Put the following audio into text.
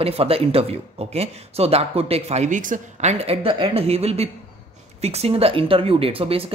For the interview. Okay, so that could take 5 weeks, and at the end he will be fixing the interview date. So basically